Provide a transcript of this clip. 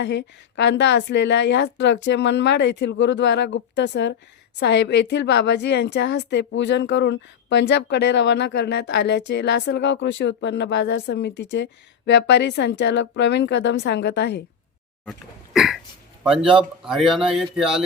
आहे. कांदा असलेल्या ह्याच ट्रकचे मनमाड येथील गुरुद्वारा गुप्तसर साहेब येथील बाबाजी यांच्या हस्ते पूजन करून पंजाबकडे रवाना करण्यात आल्याचे लासलगाव कृषी उत्पन्न बाजार समितीचे व्यापारी संचालक प्रवीण कदम सांगत आहे. पंजाब, हरियाणा येथे आले.